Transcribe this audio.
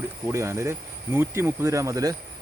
കൂടിയാണ്. ഒരു 130 രൂപ മുതൽ.